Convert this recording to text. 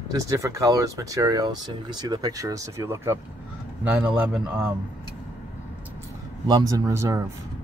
Just different colors, materials, and you can see the pictures if you look up 911 Lumsden Reserve.